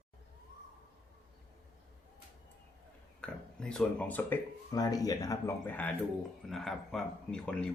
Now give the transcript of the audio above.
ครับในส่วนของสเปครายละเอียดนะครับ ลองไปหาดูนะครับว่ามีคนรี